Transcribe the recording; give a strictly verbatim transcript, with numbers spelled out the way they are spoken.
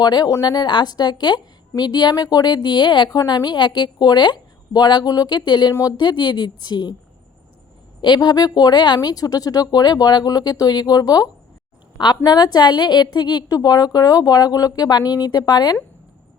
পরে উনানের আঁচটাকে মিডিয়ামে করে দিয়ে এখন আমি এক এক করে বড়াগুলোকে তেলের মধ্যে দিয়ে দিচ্ছি। এভাবে করে আমি ছোট ছোট করে বড়াগুলোকে তৈরি করব। আপনারা চাইলে এর থেকে একটু বড় করেও বড়াগুলোকে বানিয়ে নিতে পারেন।